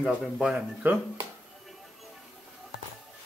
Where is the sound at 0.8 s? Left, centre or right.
Right.